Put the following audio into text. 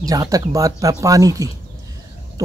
जहाँ तक बात है पानी की, तो।